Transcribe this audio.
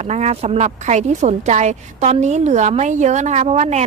นะคะสำหรับใครที่สนใจ ตอนนี้เหลือไม่เยอะนะคะ เพราะว่าแนน